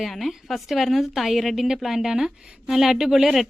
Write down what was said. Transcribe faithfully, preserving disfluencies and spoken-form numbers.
ആണ്. ഫസ്റ്റ് വരുന്നത് തൈറഡിന്റെ പ്ലാന്റ് ആണ്. നല്ല അടിപൊളി റെഡ്.